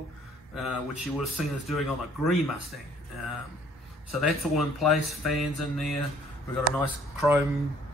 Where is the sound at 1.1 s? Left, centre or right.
Centre.